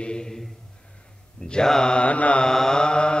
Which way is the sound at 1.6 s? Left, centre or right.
Centre.